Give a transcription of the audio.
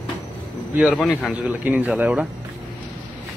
Beer पनि खान्छु, किनिन्छ होला एउटा।